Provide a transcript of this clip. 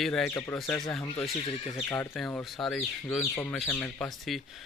ये राई का प्रोसेस है, हम तो इसी तरीके से काटते हैं और सारी जो इन्फॉर्मेशन मेरे पास थी।